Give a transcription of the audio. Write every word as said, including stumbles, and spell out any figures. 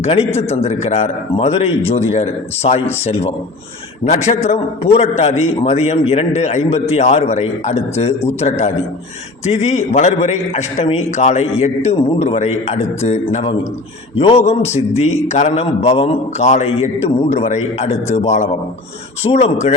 கணித்து தந்திருக்கிறார் மதுரை ஜோதிடர் சாய் செல்வம். நட்சத்திரம் பூரட்டாதி மதியம் இரண்டு ஐம்பத்தி ஆறு வரை, அடுத்து உத்திரட்டாதி. திதி வளர்பிறை அஷ்டமி காலை எட்டு மூன்று வரை, அடுத்து நவமி. யோகம் சித்தி, கரணம் பவம் காலை எட்டு மூன்று வரை, அடுத்து பாலவம். சூலம் கிழக்கு.